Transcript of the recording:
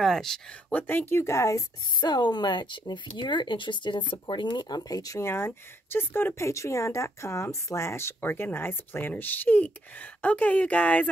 Well, thank you guys so much. And if you're interested in supporting me on Patreon, just go to patreon.com/organizedplannerchic. Okay, you guys,